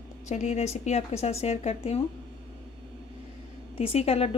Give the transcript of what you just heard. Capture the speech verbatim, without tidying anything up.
चलिए रेसिपी आपके साथ शेयर करती हूँ। तीसी का लड्डू।